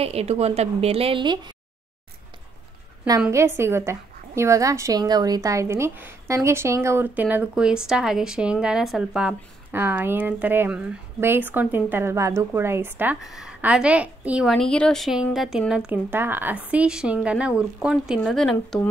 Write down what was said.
ಎಟುಕುವಂಥ ಬೆಲೆಯಲ್ಲಿ ನಮಗೆ ಸಿಗುತ್ತೆ. ಇವಾಗ ಶೇಂಗಾ ಹುರಿತಾ ಇದ್ದೀನಿ. ನನಗೆ ಶೇಂಗಾ ಹುರಿದು ತಿನ್ನೋದಕ್ಕೂ ಇಷ್ಟ, ಹಾಗೆ ಶೇಂಗಾನ ಸ್ವಲ್ಪ ಏನಂತಾರೆ ಬೇಯಿಸ್ಕೊಂಡು ತಿಂತಾರಲ್ವ, ಅದು ಕೂಡ ಇಷ್ಟ. ಆದರೆ ಈ ಒಣಗಿರೋ ಶೇಂಗಾ ತಿನ್ನೋದಕ್ಕಿಂತ ಹಸಿ ಶೇಂಗಾನ ಹುರ್ಕೊಂಡು ತಿನ್ನೋದು ನಂಗೆ ತುಂಬ.